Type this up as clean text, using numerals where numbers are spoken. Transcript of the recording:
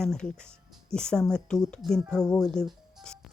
Енгельс. І саме тут він проводив.